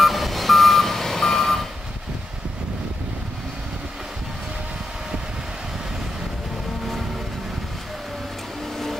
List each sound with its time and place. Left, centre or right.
0.0 s reversing beeps: centre